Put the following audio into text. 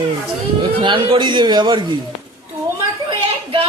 স্নান করিয়ে দেবে আবার কি? তোমাকে এক।